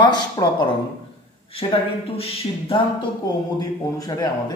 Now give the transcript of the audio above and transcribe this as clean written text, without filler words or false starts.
সমাস প্রকরণ সেটা কিন্তু সিদ্ধান্ত কৌমুদী অনুসারে আমাদের।